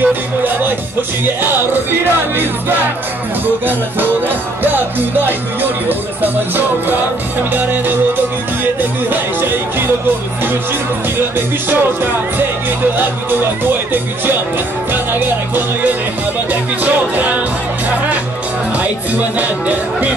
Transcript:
よりもヤバい星がある。イラン is back。ここからそうだ。ダークナイトより俺様ジョーカー。乱れのごとく消えてく敗者、生き残るすぐ知るきらめく勝者。正義と悪とは超えてくジャンプ。さながらこの世で羽ばたくジョーダン。あいつはなんだ。